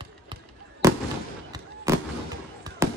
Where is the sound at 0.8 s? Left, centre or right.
Centre.